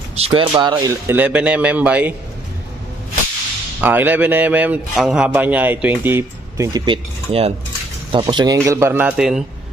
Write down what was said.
Square bar, 11 mm by 11 mm, ang haba niya ay 20 feet. Yan. Tapos yung angle bar natin,